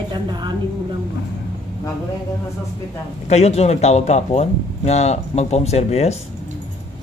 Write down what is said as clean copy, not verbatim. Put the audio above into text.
Dandahanin mo lang ba? Bago lang sa ospital. Kayo yung nagtawag kapon nga mag-home service?